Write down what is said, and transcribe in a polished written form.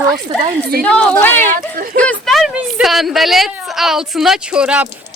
Roast eder misin? No way. Göstermeyin. Sandalet altına çorap.